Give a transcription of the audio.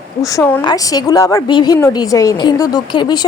Cushion, আর সেগুলো আবার বিভিন্ন ডিজাইন। কিন্তু দুঃখের বিষয়।